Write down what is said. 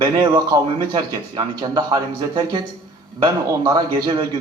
Beni ve kavmimi terk et. Yani kendi halimize terk et. Ben onlara gece ve gündüz.